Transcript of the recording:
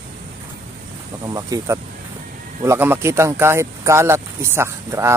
Wala kang makita. Wala kang makitang kahit kalat isa. Grabe.